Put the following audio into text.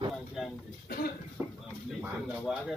Beli sing nawang.